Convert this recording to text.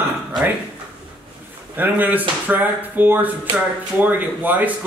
Right? Then I'm going to subtract 4, subtract 4, I get y squared.